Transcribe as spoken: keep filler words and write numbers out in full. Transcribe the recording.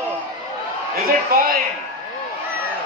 Is it fine?